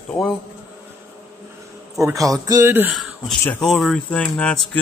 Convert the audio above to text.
The oil. Before we call it good, let's check over everything. That's good.